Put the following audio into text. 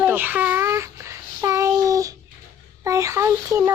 ไปหา ไปห้องที่น